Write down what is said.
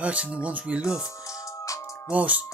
Hurting the ones we love, whilst